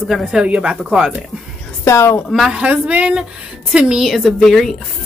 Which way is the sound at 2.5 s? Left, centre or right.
Right.